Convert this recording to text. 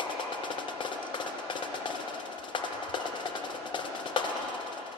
(no speech)